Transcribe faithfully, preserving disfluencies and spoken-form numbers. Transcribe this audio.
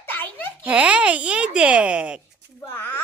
হ্যাঁ, এই দেখ।